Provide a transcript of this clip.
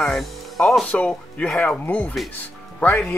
Also, you have movies. Right here.